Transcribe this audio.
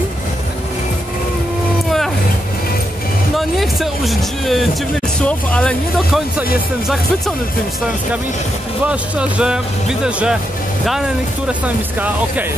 No nie chcę użyć dziwnych słów, ale nie do końca jestem zachwycony tymi stanowiskami, zwłaszcza że widzę, że dane niektóre stanowiska, okej,